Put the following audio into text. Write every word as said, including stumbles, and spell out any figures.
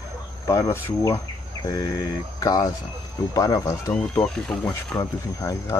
para a sua é, casa ou para vaso. Então eu estou aqui com algumas plantas enraizadas.